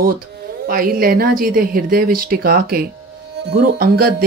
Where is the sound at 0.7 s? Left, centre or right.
Right.